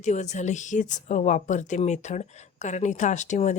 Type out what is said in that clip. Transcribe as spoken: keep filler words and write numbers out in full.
दिवस झाले हीच वापरते मेथड, कारण इथं आष्टीमध्ये.